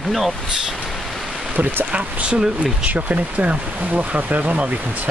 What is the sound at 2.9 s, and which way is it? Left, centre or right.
Speech, right.